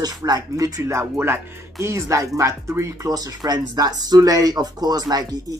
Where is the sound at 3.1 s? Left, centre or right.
Right.